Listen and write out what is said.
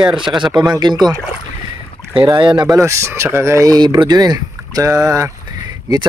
Saka sa pamangkin ko, kay Ryan Abalos, saka kay Bro Junel, saka gitsa.